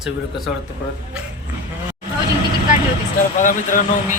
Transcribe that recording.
Video कसा वाटतो परत. भाऊजीने तिकीट काढले होते. तर बघा मित्रांनो, मी.